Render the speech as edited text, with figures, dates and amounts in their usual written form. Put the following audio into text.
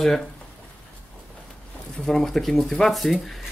W ramach takiej motywacji.